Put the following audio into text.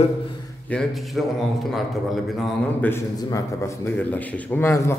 Yeni tikili 16 mərtəbəli binanın 5-ci mərtəbəsində yerləşir. Bu mənzil.